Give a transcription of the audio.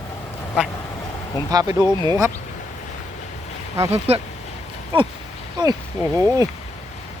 ไป ผมพาไปดูหมูครับ มาเพื่อนๆ โอ้โห